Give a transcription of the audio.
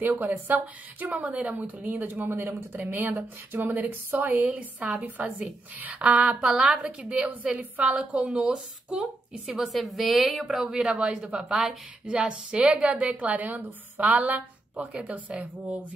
Teu coração de uma maneira muito linda, de uma maneira muito tremenda, de uma maneira que só Ele sabe fazer. A palavra que Deus ele fala conosco, e se você veio para ouvir a voz do papai, já chega declarando: fala, porque teu servo ouve.